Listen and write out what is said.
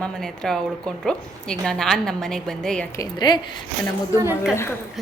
ಮನೆ ಹತ್ರ ಉಳ್ಕೊಂಡ್ರು. ಈಗ ನಾನು ನಮ್ಮ ಮನೆಗೆ ಬಂದೆ. ಯಾಕೆ ಅಂದರೆ ನನ್ನ ಮುದ್ದು ಮಗಳು.